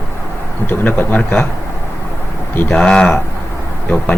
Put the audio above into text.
Untuk mendapat markah? Tidak. Jawapan.